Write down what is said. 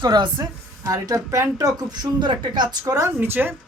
করা আছে। আর এটার প্যান্টটাও খুব সুন্দর একটা কাজ করা নিচে।